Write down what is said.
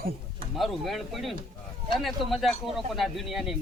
મારું વેણ પડ્યું ને તને તો મજા કરો, પણ આ દુનિયાની.